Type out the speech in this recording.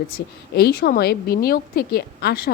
এই সময়ে বিনিয়োগ থেকে আসা।